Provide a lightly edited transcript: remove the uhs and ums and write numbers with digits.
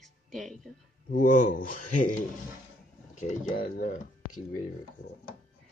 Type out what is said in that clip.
There you go. Whoa. Okay, you got it now. Keep ready to record.